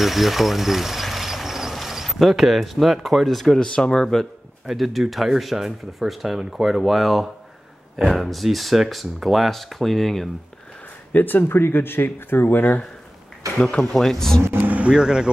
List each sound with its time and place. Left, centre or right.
0.0 s a sound: centre
2.0 s speech: centre
3.5 s speech: centre
4.6 s speech: centre
11.1 s speech: left
13.6 s speech: centre
13.9 s speech: centre
14.6 s vehicle: right
14.9 s speech: centre